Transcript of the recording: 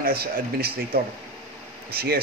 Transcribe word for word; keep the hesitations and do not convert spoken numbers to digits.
As administrator. O C S.